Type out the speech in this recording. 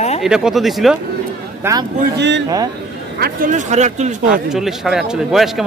এটা কত দিছিল? দাম কইছিল? হ্যাঁ, 48, 48.5। 48, 48.5। বয়স কেমন?